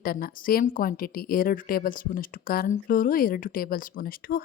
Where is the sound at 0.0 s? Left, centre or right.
Left.